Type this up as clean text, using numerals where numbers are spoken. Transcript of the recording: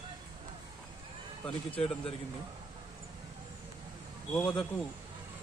తనిఖీ చేయడం జరిగింది. గోవధకు.